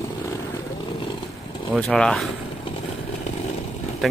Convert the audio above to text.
冇錯啦。